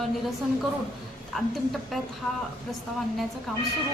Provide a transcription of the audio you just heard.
निरसन करून अंतिम टप्प्यात हा प्रस्ताव आणण्याचं काम सुरू.